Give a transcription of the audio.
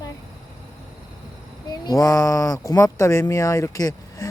와, 고맙다 매미야. 이렇게.